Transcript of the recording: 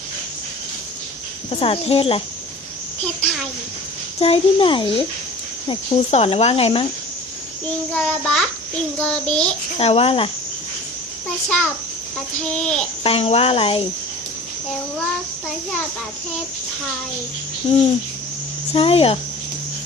ภาษาเทศอะไร เทศไทย ใจที่ไหนไหนครูสอนนะว่าไงมั่ง บิงกะลาบะบิงกะลาบิ แปลว่าอะไร ประชาประเทศ แปลงว่าอะไร แปลว่าประชาประเทศไทย อืม ใช่เหรอ?